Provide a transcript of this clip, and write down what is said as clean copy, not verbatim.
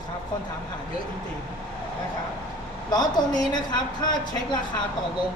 ครับ คนถามหาเยอะจริงๆนะครับล้อตัวนี้นะครับ ถ้าเช็คราคาต่อวง